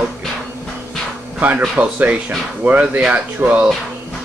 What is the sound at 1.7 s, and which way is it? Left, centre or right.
Speech, right.